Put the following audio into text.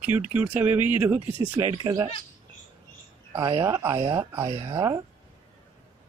Cute cute सा baby, ये देखो कैसे स्लाइड कर रहा है। आया आया आया।